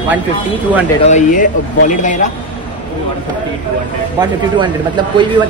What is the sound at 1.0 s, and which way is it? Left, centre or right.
Speech, left.